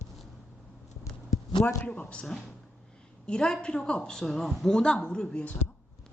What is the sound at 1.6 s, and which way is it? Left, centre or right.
Speech, left.